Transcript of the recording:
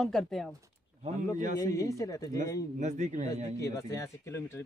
करते हैं आप? हम लोग यहीं से रहते हैं, यहीं नज़दीक में, बस यहाँ से किलोमीटर।